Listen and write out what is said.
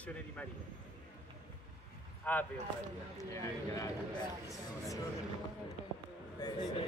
Di Maria. Ave Maria.